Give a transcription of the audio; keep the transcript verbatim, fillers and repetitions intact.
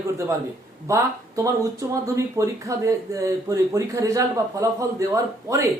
করতে পারবে, বা তোমার উচ্চ মাধ্যমিক পরীক্ষা পরীক্ষা রেজাল্ট বা ফলাফল দেওয়ার পরে।